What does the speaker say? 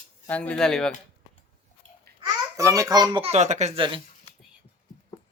चांगली झाली बघ. चला, मी खाऊन बघतो आता कशी झाली.